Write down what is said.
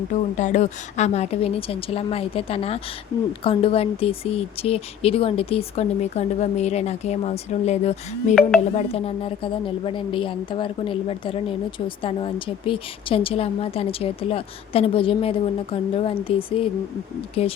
అంటూ ఉంటాడు. ఆ మాట విని చంచలమ్మ అయితే తన కండువాన్ని తీసి ఇచ్చి, ఇదిగోండి తీసుకోండి మీ కండువ మీరే, నాకేం అవసరం లేదు, మీరు నిలబడతానన్నారు కదా నిలబడండి, ఎంతవరకు నిలబడతారో నేను చూస్తాను అని చెప్పి చంచలమ్మ తన చేతిలో తన భుజం మీద ఉన్న కండువాన్ని తీసి.